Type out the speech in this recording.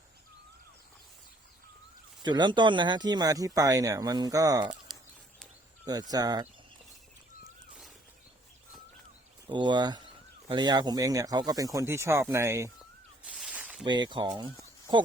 จุดเริ่มต้นนะฮะที่มาที่ไปเนี่ยมันก็ เกิดจาก ตัว ภรรยาผมเองเนี่ยเขาก็เป็นคนที่ชอบใน เวของโคก